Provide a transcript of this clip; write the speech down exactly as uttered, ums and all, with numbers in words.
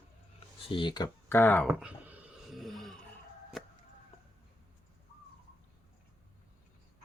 สี่กับเก้า